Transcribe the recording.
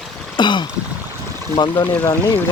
మందు అనేదాన్ని ఈ విధంగా.